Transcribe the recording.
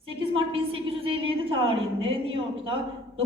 8 Mart 1857 tarihinde New York'ta.